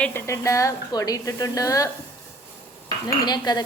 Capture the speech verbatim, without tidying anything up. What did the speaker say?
ഇട്ടിട്ടുണ്ട്, പൊടി ഇട്ടിട്ടുണ്ട്. ഇങ്ങനെയൊക്കെ.